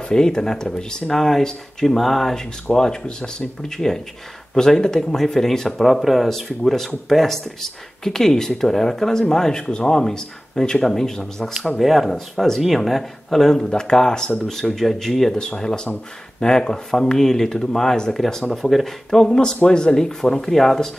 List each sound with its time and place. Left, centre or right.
0.1 s speech: centre
5.9 s speech: centre
11.8 s speech: centre
15.3 s speech: centre
18.5 s speech: centre